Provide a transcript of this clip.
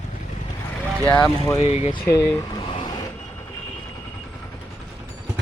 Jam হয়ে গেছে।